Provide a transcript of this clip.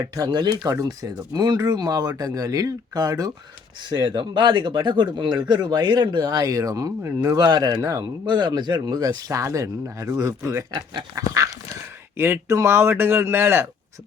மாவட்டங்களில் கடும் சேதம். 3 மாவட்டங்களில் கடும் சேதம். பாதிக்கப்பட்ட குடும்பங்களுக்கு ரூபாய் 2000 நிவாரணம். முதலமைச்சர் மு.க. ஸ்டாலின் அறிவிப்பு. 8 மாவட்டங்கள் மேலே.